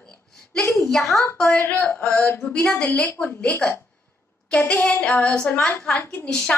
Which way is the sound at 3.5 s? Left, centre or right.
Left.